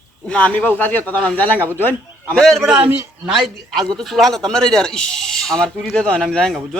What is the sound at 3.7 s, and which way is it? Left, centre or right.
Speech, centre.